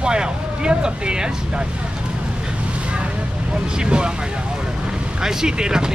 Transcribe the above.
我哦，你遐10块尔时代，我毋信无人爱啦，好咧，爱4块6块。